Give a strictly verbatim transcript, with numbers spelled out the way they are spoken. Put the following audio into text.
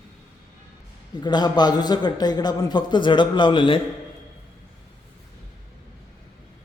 इकडं हा बाजूचा कट्टा, इकडं आपण फक्त झडप लावलेलं आहे.